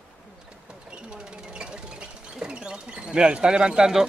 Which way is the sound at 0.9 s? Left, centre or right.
Right.